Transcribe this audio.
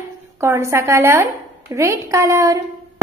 कौन सा colour? Red colour.